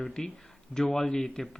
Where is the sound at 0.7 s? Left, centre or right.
Centre.